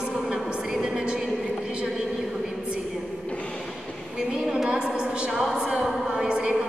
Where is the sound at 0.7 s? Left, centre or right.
Centre.